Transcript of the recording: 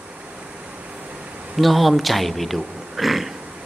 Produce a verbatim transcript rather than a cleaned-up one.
น้อมใจไปดู